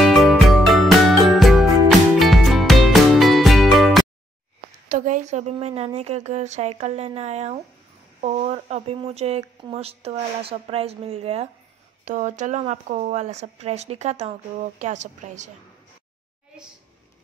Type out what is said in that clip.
तो गाइस अभी मैं नानी के घर साइकिल लेने आया हूँ और अभी मुझे एक मस्त वाला सरप्राइज़ मिल गया। तो चलो मैं आपको वो वाला सरप्राइज़ दिखाता हूँ कि वो क्या सरप्राइज़ है।